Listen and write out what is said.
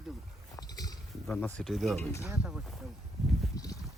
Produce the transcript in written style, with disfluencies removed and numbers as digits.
দানা ছিটিয়ে দেওয়া হবে।